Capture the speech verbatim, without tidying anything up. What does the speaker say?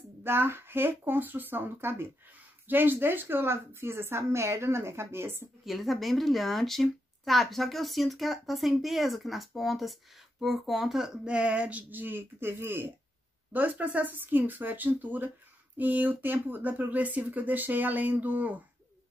Da reconstrução do cabelo. Gente, desde que eu fiz essa merda na minha cabeça, aqui ele tá bem brilhante, sabe? Só que eu sinto que tá sem peso aqui nas pontas, por conta, né, de, de que teve dois processos químicos, foi a tintura e o tempo da progressiva que eu deixei além do,